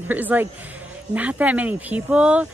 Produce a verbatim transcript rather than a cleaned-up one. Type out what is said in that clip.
There's like not that many people.